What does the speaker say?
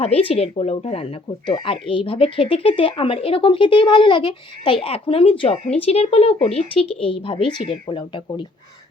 ভাবেই চিড়ের পোলাওটা রান্না করতো। আর এইভাবে খেতে খেতে আমার এরকম খেতেই ভালো লাগে। তাই এখন আমি যখনই চিড়ের পোলাও করি ঠিক এইভাবেই চিড়ের পোলাওটা করি।